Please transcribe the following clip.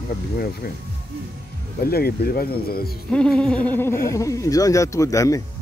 Nga biloko ya vrai. Baliaka ebele, baza nzala susu. Ils ont déjà trop damé.